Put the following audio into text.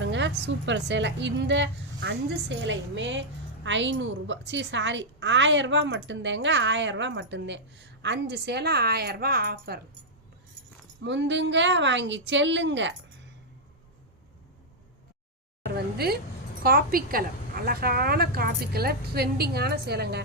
Super சேலை. இந்த 5 சேலையுமே 500 ரூபா, சாரி 1000 ரூபா மட்டும்தாங்க. 1000 ரூபா மட்டும்தான். 5 சேலை 1000 ரூபா ஆஃபர். முந்துங்க, வாங்கி செல்லுங்க. வந்து காப்பி கலர், அழகான காப்பி கலர், ட்ரெண்டிங்கான சேலைங்க.